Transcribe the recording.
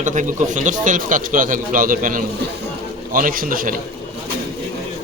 থাকবে খুব সুন্দর, সেলফ কাজ করা থাকবে ব্লাউজের প্যানের মধ্যে, অনেক সুন্দর শাড়ি।